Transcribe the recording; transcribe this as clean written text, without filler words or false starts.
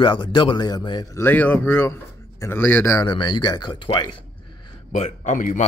Like a double layer, man. Layer up here and a layer down there, man. You gotta cut twice. But I'm gonna use my